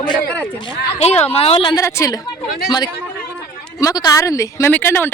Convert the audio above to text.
అయ్యో మా వాళ్ళు అందరు వచ్చిళ్ళు. మాకు కారు ఉంది, మేము ఇక్కడనే ఉంటాం.